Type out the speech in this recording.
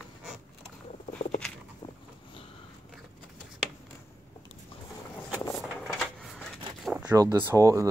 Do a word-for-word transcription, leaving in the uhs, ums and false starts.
Drilled this hole.